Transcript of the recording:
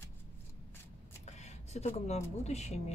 С итогом на будущий.